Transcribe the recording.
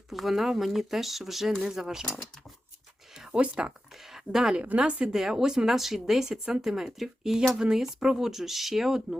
Вона мені теж вже не заважала. Ось так. Далі в нас іде, ось у нас ще 10 см, і я вниз проводжу ще одну.